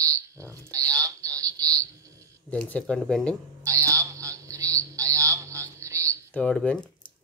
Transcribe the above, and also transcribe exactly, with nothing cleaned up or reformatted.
Then second bending. I am hungry. I am hungry. Third bend.